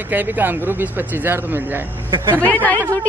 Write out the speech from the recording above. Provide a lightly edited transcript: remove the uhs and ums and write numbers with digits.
कहीं भी काम करूँ 20-25 हजार तो मिल जाए। तो भैया सारी झूठी।